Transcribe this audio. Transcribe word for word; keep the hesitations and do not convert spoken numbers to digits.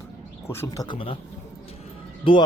Koşum takımına. Duvar.